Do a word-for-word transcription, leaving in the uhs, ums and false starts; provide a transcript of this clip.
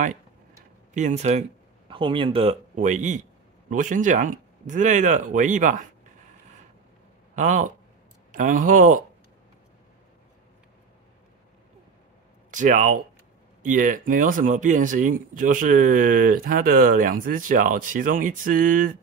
变成后面的尾翼、螺旋桨之类的尾翼吧。好，然后脚也没有什么变形，就是它的两只脚，其中一只。